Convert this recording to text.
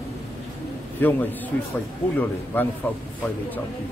Afioga i sui faipule o le Vaega Faaupufai le HRPP.